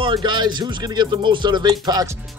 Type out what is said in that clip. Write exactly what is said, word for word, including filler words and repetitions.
Guys, who's gonna get the most out of eight packs?